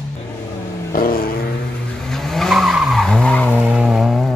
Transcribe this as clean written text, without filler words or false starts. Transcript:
(no speech)